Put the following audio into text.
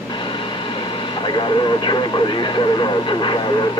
I got it all, Trent, because you said it all. 25 right.